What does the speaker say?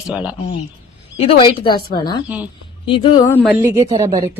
ದಾಸವಾಳ. ಇದು ವೈಟ್ ದಾಸವಾಳ. ಇದು ಮಲ್ಲಿಗೆ ತರ ಬರುತ್ತೆ.